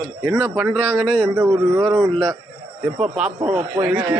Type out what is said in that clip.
என்ன பண்ணுறாங்கன்னு எந்த ஒரு விவரமும் இல்லை. எப்போ பார்ப்போம் வைப்போம் எதுக்கு.